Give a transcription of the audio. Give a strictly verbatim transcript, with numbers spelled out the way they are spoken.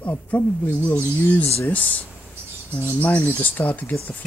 I probably will use this uh, mainly to start to get the